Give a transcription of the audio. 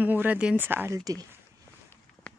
Mura din sa Aldi.